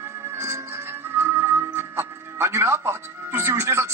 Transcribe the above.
Ani nápad, tu si už nezač.